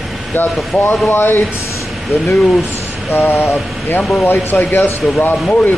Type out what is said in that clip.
Got the fog lights, the new amber lights, I guess, the Robmotiv